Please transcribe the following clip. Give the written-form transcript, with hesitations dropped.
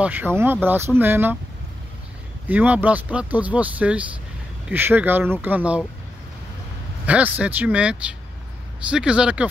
Um abraço, Nena. E um abraço para todos vocês que chegaram no canal recentemente. Se quiserem que eu